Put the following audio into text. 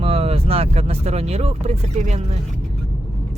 Знак односторонній рух, в принципі, він.